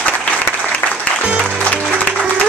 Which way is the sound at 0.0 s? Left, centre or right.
Left.